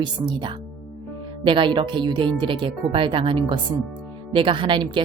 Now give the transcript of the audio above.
있습니다. 내가 이렇게 유대인들에게 고발당하는 것은 내가 하나님께